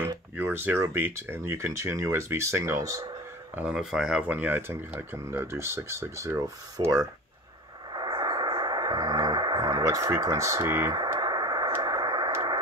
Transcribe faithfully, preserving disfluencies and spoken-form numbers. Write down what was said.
Your zero beat, and you can tune U S B signals. I don't know if I have one yet. I think I can uh, do six six zero four. I don't know on what frequency.